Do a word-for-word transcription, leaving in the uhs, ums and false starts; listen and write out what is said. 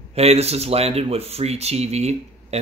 Hey, this is Landon with Free T V.